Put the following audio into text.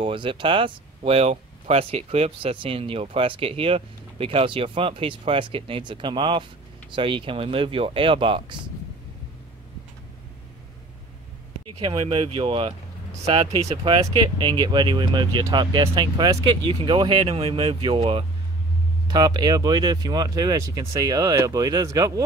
Your zip ties, well, plastic clips that's in your plastic here, because your front piece of plastic needs to come off so you can remove your air box. You can remove your side piece of plastic and get ready to remove your top gas tank plastic. You can go ahead and remove your top air breather if you want to. As you can see, our air breather's got water.